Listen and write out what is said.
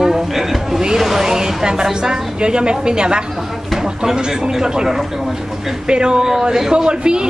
Cubiro, porque está embarazada, yo ya me vine abajo, me costó mucho subir arriba. Pero después volví.